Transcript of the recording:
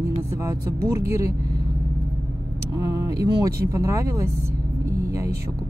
Они называются бургеры. Ему очень понравилось, и я еще купила.